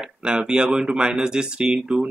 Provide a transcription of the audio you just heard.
We are going to minus this 3 into